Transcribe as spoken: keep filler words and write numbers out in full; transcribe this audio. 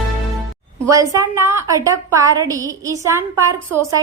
વલસાડના અટક પારડી ઈશાન park society.